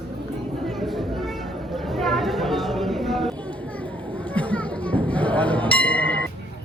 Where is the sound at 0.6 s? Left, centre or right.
Centre.